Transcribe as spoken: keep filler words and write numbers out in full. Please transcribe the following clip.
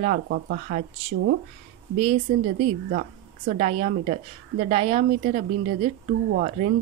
இருக்கும். அப்போ ஹச்சும் பேஸுன்றது இதுதான். ஸோ டயாமீட்டர், இந்த டயாமீட்டர் அப்படின்றது டூ ஆர் ரெண்டு.